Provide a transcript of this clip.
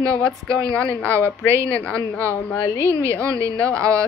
Know what's going on in our brain and on our myelin. We only know our